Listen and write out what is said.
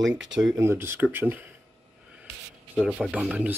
Link to in the description, so that if I bump into